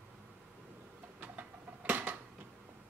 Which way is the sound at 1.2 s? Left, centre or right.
Right.